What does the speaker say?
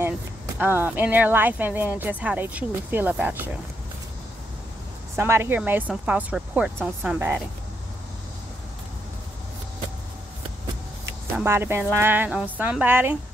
in their life, and then just how they truly feel about you. Somebody here made some false reports on somebody. Somebody been lying on somebody.